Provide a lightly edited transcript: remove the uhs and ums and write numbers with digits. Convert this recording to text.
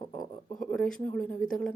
ರೇಷ್ಮೆ ಹುಳುವಿನ ವಿಧಗಳನ್ನು.